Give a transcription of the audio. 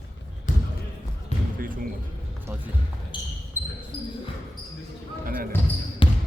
이거 되게 좋은 것 같아. 저지. 아니 아니.